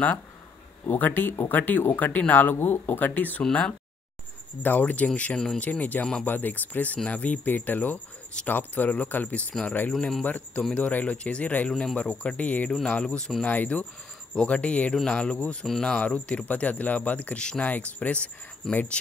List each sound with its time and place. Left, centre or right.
0.8 s speech: left
4.6 s speech: left
9.5 s speech: centre
10.2 s speech: left